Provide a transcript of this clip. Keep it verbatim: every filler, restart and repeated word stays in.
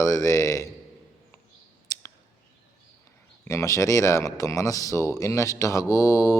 ಇದೆ. ನಿಮ್ಮ ಶರೀರ ಮತ್ತು ಮನಸ್ಸು ಇನ್ನಷ್ಟು ಹಗೂರ.